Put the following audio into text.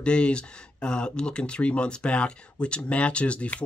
Days, looking 3 months back, which matches the